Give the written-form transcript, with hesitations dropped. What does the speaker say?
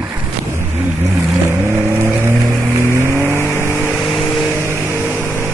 (no speech)